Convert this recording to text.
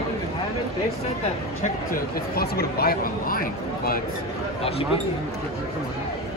They said that it's possible to buy it online, but.